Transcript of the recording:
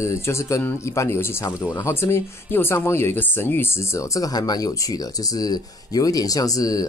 就是跟一般的游戏差不多。然后这边右上方有一个神谕使者，这个还蛮有趣的，就是有一点像是。